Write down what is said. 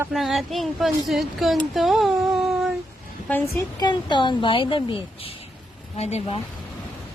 Ng ating pansit canton. Pansit canton by the beach. Ah, diba?